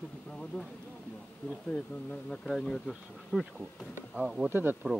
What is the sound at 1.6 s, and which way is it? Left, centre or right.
Speech, left.